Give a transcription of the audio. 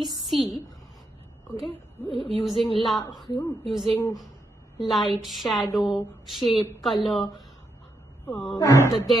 See, okay, using light, shadow, shape, color, the depth.